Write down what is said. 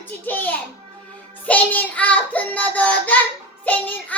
Çiçeğim. Senin altında doğdum, senin.